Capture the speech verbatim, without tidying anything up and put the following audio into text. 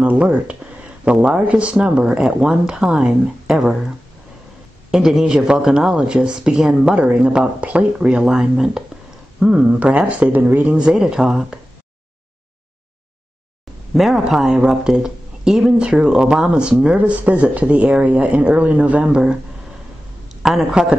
Alert, the largest number at one time ever. Indonesia volcanologists began muttering about plate realignment. Hmm, perhaps they've been reading Zeta Talk. Merapi erupted, even through Obama's nervous visit to the area in early November. Anak.